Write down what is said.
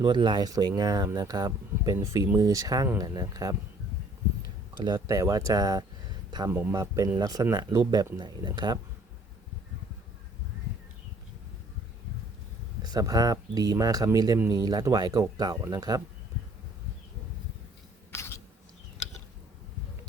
ลวดลายสวยงามนะครับ เป็นฝีมือช่างนะครับ ก็แล้วแต่ว่าจะทำออกมาเป็นลักษณะรูปแบบไหนนะครับ สภาพดีมากครับมีดเล่มนี้รัดหวายเก่าๆนะครับ